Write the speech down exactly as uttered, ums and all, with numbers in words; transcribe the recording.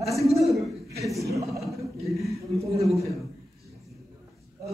Ah, c'est vous deux. Ok, donc tout le monde est.